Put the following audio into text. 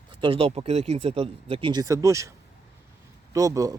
Хто ждав, поки закінчиться дощ, то